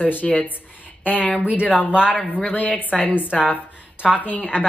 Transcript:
Associates, and we did a lot of really exciting stuff talking about.